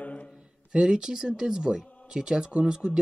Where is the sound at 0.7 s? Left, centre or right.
Right.